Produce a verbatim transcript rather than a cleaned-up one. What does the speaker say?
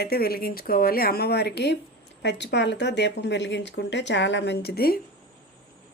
అయితే వెలిగించుకోవాలి. అమ్మవారికి పచ్చిపాలతో దీపం వెలిగించుకుంటే చాలా మంచిది.